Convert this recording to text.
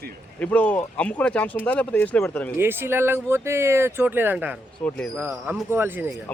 ఇప్పుడు అమ్ముకునే ఛాన్స్ ఉందా లేకపోతే ఏసీలో పెడతారా మీరు? ఏసీలకు పోతే చోట్లేదంటారు. చోట్లేదు. అమ్ముకోవాల్సిందే ఇక.